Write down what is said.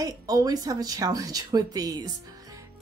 I always have a challenge with these.